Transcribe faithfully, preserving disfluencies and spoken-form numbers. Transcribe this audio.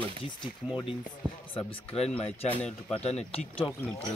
Logistic Moddings, subscribe my channel, tupatane TikTok ni.